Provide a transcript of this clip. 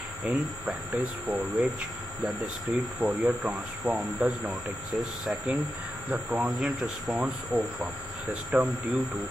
in practice for which the discrete Fourier transform does not exist. Second, the transient response of a system due to